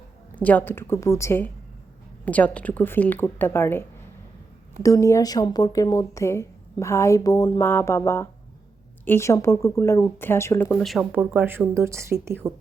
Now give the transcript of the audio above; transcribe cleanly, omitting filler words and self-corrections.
যতটুকু বুঝে, যতটুকু ফিল করতে পারে। দুনিয়ার সম্পর্কের মধ্যে ভাই বোন, মা বাবা, এই সম্পর্কগুলোর ঊর্ধ্বে আসলে কোনো সম্পর্ক আর সুন্দর স্মৃতি হতে।